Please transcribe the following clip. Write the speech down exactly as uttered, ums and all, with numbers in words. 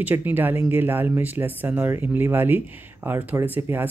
चटनी डालेंगे लाल मिर्च, लहसुन और इमली वाली, और थोड़े से प्याज।